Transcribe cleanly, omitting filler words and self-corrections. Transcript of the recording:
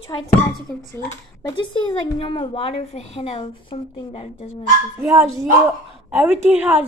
Tried some, as you can see, but this is like normal water with a hint of something that doesn't really taste like. Yeah, zero. Everything has.